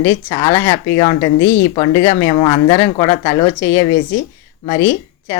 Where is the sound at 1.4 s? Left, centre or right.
Left.